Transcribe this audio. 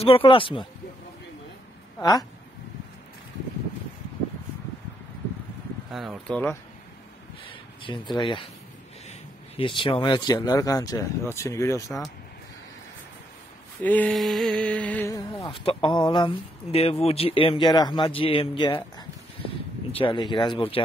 Разбор qilasizmi? A? Ana o'rtoqlar. Gentraga yetisha olmayotganlar qancha. Yotishini ko'ryapsizlarmi? Avto olam devu GMga rahmat, GMga. Unchalik разборка.